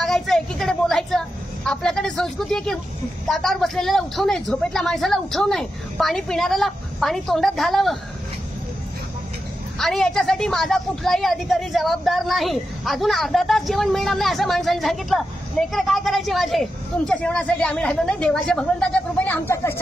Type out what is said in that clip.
वागायचं, एकीकडे बोलायचं. आपल्याकडे संस्कृती आहे की ताटावर बसलेल्याला उठवू नये, झोपेतल्या माणसाला उठवू नये, पाणी पिणाऱ्याला पाणी तोंडात घालावं. आणि याच्यासाठी माझा कुठलाही अधिकारी जबाबदार नाही. अजून अर्धा तास जेवण मिळणार नाही असं माणसाने सांगितलं. लेकरं काय करायचे माझे? तुमच्या जेवणासाठी आम्ही राहिलो नाही. देवाच्या भगवंताच्या कृपेने आमच्या कष्ट.